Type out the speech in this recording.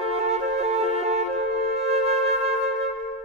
(no speech)